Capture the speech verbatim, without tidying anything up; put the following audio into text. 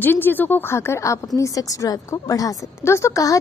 जिन चीजों को खाकर आप अपनी सेक्स ड्राइव को बढ़ा सकते हैं। दोस्तों, कहा।